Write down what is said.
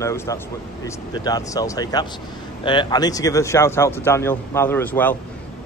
Knows that's what the dad sells HACAPs. I need to give a shout out to Daniel Mather as well.